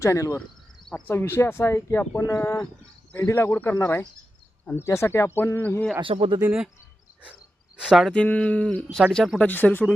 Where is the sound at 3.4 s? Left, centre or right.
Left.